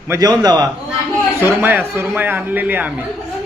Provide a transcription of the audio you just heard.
मग जेवण जावा. सुरमया सुरमया आणलेली आहे आम्ही.